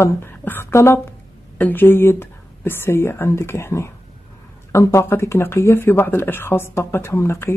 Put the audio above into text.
اختلط الجيد بالسيء عندك هني. أن طاقتك نقية، في بعض الأشخاص طاقتهم نقية.